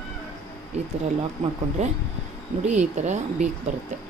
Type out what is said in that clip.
ಈ ಥರ ಲಾಕ್ ಮಾಡಿಕೊಂಡ್ರೆ ನೋಡಿ ಈ ಥರ ಬೀಕ್ ಬರುತ್ತೆ.